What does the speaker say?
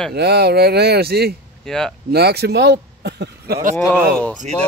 No, right here, see? Yeah. Knocks him out. Whoa.